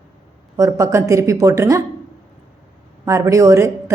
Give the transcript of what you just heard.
ஒரு பக்கம் திருப்பி போட்டுருங்க. மறுபடியும் ஒரு